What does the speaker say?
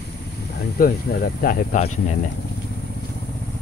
घंटों इसमें लगता है काटने में।